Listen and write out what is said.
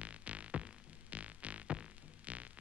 (no speech)